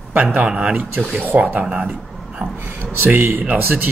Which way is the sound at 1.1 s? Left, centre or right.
Right.